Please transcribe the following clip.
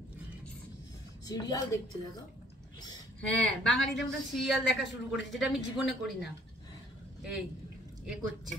Serial দেখছে দেখো। হ্যাঁ, বাঙালিদের মতন সিরিয়াল দেখা শুরু করেছে, যেটা আমি জীবনে করি না। এই এ করছে।